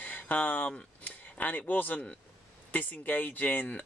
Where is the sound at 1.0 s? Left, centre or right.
Left.